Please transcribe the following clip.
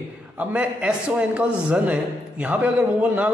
अब मैं SON का जन है, यहाँ पे अगर वोवल ना।